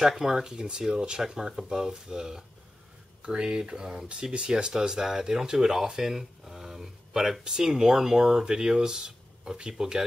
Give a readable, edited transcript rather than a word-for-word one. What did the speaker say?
Check mark, you can see a little check mark above the grade. CBCS does that. They don't do it often, but I've seen more and more videos of people getting.